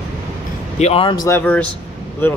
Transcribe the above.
The arms levers, a little